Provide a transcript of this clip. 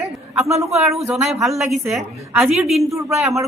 আপোনালোকক আৰু জনাই ভাল লাগিছে, আজিৰ দিনটোৰ পৰাই আমাৰ।